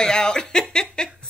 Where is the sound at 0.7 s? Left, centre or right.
Left.